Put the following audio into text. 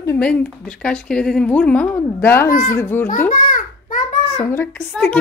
Ben birkaç kere dedim vurma, o daha hızlı vurdu. Sonra kızdı.